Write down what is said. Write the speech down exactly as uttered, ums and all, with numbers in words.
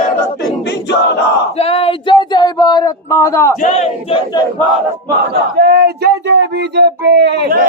Jai Jai Jai Bharat Mata. Jai Jai Jai Bharat Mata. Jai Jai Jai B J P.